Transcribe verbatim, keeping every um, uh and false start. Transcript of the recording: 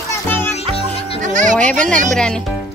Oh ya benar berani.